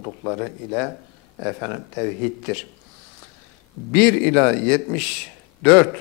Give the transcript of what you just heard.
Oldukları ile efendim tevhiddir. 1 ila 74.